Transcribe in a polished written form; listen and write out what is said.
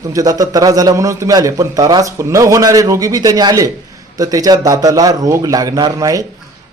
तुमच्या दातात त्रास झाला म्हणून तुम्ही आले, पण त्रास न होणारे रोगी बी त्यांनी आले तर त्याच्या दाताला रोग लागणार नाही.